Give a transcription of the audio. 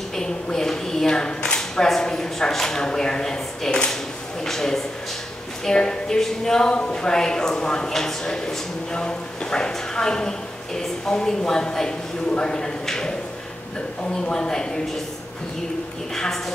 Keeping with the Breast Reconstruction Awareness Day, which is there's no right or wrong answer. There's no right timing. It is only one that you are going to live with. The only one that it has to.